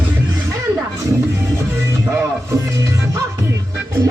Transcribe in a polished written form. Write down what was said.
Maganda. হ্যাঁ।